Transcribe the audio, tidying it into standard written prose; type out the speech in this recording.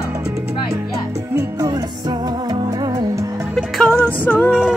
Right, yes. Mi corazón. Mi corazón.